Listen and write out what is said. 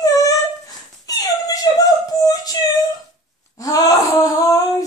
Ne, jen mi žabát půjčil. Ha, ha, ha.